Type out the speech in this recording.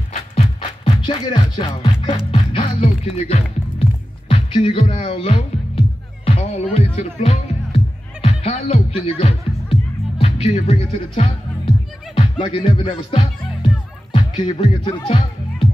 Check it out, y'all. How low can you go? Can you go down low? All the way to the floor? How low can you go? Can you bring it to the top? Like you never, never stop? Can you bring it to the top?